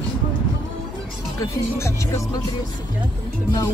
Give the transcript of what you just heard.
Кофеюшечка, смотри, на.